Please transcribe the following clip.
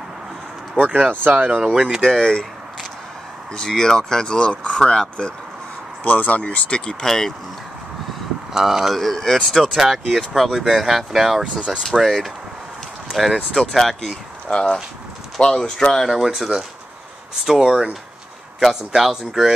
Working outside on a windy day is you get all kinds of little crap that blows onto your sticky paint. And it's still tacky. It's probably been half an hour since I sprayed, and it's still tacky. While it was drying, I went to the store and got some 1000 grit.